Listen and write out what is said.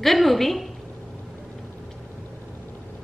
Good movie.